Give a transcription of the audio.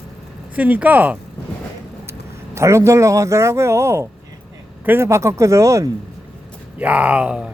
쓰니까 덜렁덜렁 하더라고요. 그래서 바꿨거든. 야.